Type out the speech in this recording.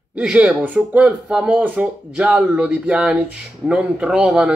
Dicevo, su quel famoso giallo di Pjanic non trovano